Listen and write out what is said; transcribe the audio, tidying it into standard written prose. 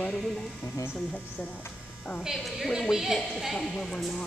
Other than that, so you have to sit out. When Okay, well, you're gonna be it, we get to okay? something where we're not.